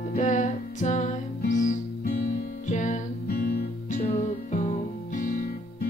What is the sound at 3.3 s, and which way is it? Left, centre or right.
Guitar, left.